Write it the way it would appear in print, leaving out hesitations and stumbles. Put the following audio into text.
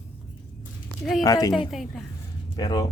Ita, ita, ita, ita, ita. Pero